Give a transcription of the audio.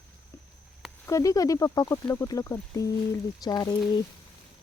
कधी कधी पप्पा कुठलं कुठलं करतील बिचारे.